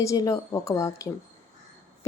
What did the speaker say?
పేజీలో ఒక వాక్యం.